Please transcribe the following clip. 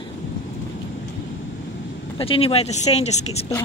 But anyway, the sand just gets blown.